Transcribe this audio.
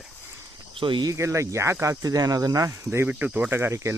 So ಈಗೆಲ್ಲ ಯಾಕೆ ಆಗ್ತಿದೆ ಅನ್ನೋದನ್ನು ದಯವಿಟ್ಟು ತೋಟಗಾರಿಕೆಯಲ್ಲಿ.